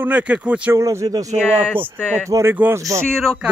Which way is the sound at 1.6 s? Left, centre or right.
Right.